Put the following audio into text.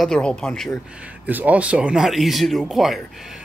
Leather hole puncher is also not easy to acquire.